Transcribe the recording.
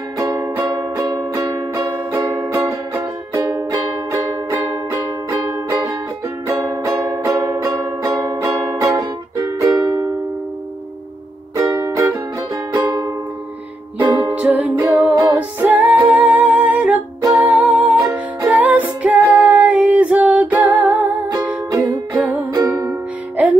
You turn your side upon the skies, oh God will come and